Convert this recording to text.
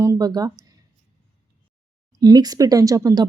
बघा. मिक्स पिठांचे आपण.